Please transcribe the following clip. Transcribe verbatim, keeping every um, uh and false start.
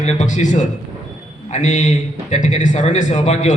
बक्षीस आणि त्या ठिकाणी सर्वांनी सहभागी.